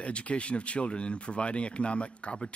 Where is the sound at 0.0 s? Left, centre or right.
Left.